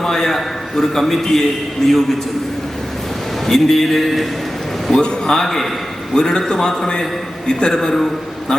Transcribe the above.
ഒരു കമ്മിറ്റിയെ നിയോഗിച്ചത്. ഇന്ത്യയിലെ ആകെ ഒരിടത്ത് മാത്രമേ ഇത്തരമൊരു